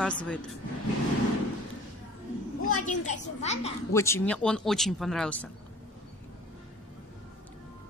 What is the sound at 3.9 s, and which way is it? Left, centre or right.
Speech, centre.